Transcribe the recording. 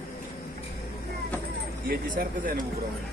याची सारखंच आहे ना बुकरा.